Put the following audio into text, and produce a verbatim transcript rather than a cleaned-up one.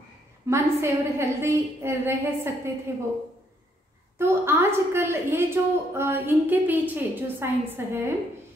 मन से और हेल्दी रह सकते थे वो। तो आजकल ये जो इनके पीछे जो साइंस है।